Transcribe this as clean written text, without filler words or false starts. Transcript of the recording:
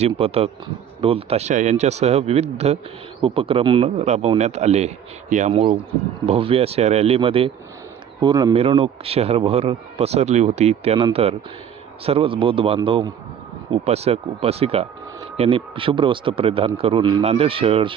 पथक, ढोल ताशा यांच्यासह विविध उपक्रम राबवण्यात आले. यामुळे भव्य अशा रॅलीमध्ये पूर्ण मिरवणूक शहरभर पसरली होती. त्यानंतर सर्वच बौद्ध बांधव, उपासक उपासिका यांनी शुभ्र वस्त्र परिधान करून नांदेड शहर.